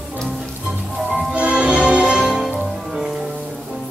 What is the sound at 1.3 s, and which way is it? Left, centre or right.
Music, right.